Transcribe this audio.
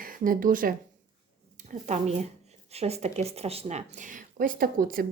Не дуже там є щось таке страшне. Ось таку цибулю.